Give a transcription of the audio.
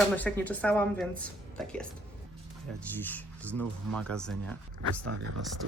Dawno się tak nie czesałam, więc tak jest. Ja dziś znów w magazynie. Zostawię was tu.